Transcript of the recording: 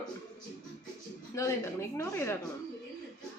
എന്തോ ചെയ്തേക്കണം, ഇഗ്നോർ ചെയ്തേക്കണം.